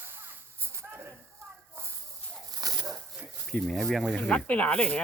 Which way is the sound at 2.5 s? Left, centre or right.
Right.